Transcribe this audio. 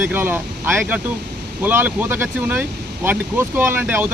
ఎకరాల ఆయకట్టు పొలాలు కోతకొచ్చి ఉన్నాయి. వాటిని కోసుకోవాలంటే అవతల.